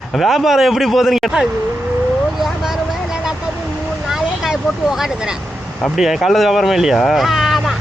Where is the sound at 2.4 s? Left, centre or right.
Centre.